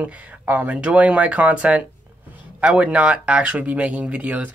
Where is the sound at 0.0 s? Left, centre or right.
Right.